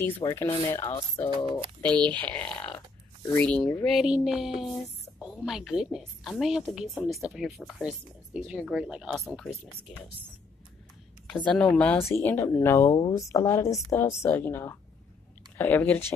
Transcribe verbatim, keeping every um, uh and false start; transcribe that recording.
He's working on that also. They have reading readiness. Oh my goodness. I may have to get some of this stuff here for Christmas. These are here great, like awesome Christmas gifts. 'Cause I know Miles, he end up knows a lot of this stuff. So, you know, if I ever get a chance.